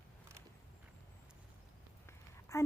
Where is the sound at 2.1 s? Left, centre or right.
Centre.